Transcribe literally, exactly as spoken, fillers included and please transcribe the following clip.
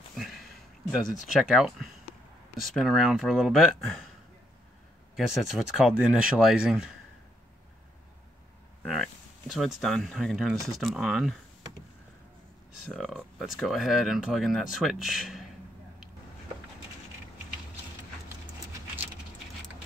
Does its checkout. Spin around for a little bit. I guess that's what's called the initializing. All right, so it's done. I can turn the system on. So let's go ahead and plug in that switch.